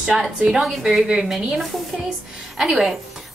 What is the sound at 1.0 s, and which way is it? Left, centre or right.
Speech, centre.